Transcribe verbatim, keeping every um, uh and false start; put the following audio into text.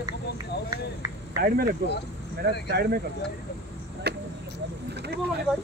Side में रख दो, मेरा साइड में कर दो।